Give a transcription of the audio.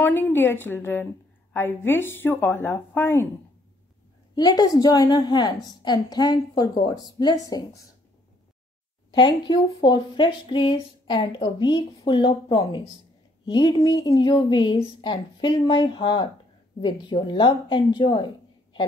Morning, dear children. I wish you all are fine. Let us join our hands and thank for God's blessings. Thank you for fresh grace and a week full of promise. Lead me in your ways and fill my heart with your love and joy.